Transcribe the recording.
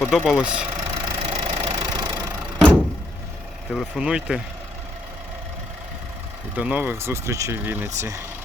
Сподобалось, телефонуйте. І до нових зустрічей в Вінниці.